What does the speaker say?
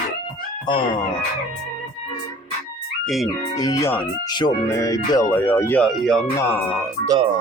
А. Инь и янь, черное и белое, я и она, да.